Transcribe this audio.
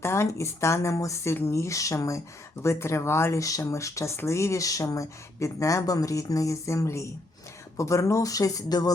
І станемо сильнішими, витривалішими, щасливішими під небом рідної землі. Повернувшись до